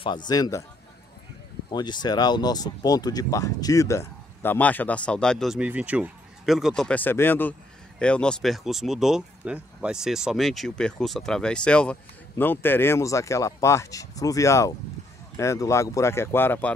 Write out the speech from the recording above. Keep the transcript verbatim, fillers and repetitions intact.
Fazenda, onde será o nosso ponto de partida da Marcha da Saudade dois mil e vinte e um. Pelo que eu estou percebendo, é, o nosso percurso mudou, né? Vai ser somente o percurso através selva, não teremos aquela parte fluvial, né, do Lago Puraquequara para